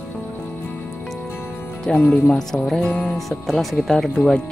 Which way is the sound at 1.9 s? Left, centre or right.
Centre.